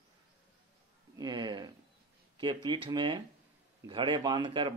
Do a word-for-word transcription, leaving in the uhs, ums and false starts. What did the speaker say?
के पीठ में घड़े बांधकर।